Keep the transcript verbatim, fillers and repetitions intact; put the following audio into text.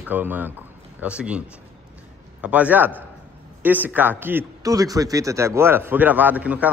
Cauã Manco. É o seguinte, rapaziada, esse carro aqui, tudo que foi feito até agora foi gravado aqui no canal.